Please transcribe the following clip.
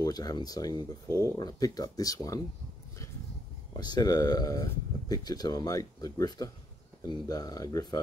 Which I haven't seen before, and I picked up this one. I sent a picture to my mate, the Grifter, and Griffo